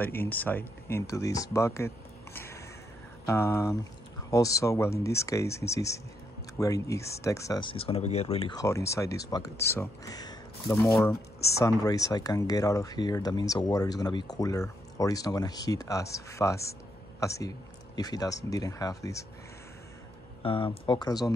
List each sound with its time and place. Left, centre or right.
0.0 s speech: centre
2.3 s a sound: centre
3.3 s speech: centre
20.4 s speech: centre